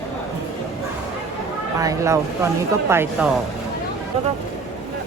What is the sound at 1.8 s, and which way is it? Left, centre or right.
Speech, centre.